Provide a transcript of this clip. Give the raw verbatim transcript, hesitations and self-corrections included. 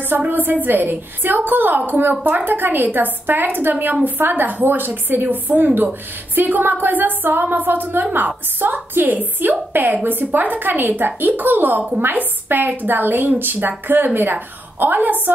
Só pra vocês verem. Se eu coloco o meu porta-canetas perto da minha almofada roxa, que seria o fundo, fica uma coisa só, uma foto normal. Só que se eu pego esse porta-caneta e coloco mais perto da lente da câmera, olha só.